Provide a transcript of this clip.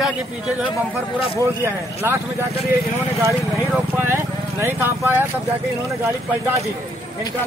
के पीछे जो है बम्पर पूरा फोड़ दिया है। लास्ट में जाकर ये इन्होंने गाड़ी नहीं रोक पाए, नहीं थाम पाया, तब जाके इन्होंने गाड़ी पलटा दी। इनका।